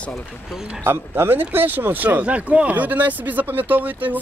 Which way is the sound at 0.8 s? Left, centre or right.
Right.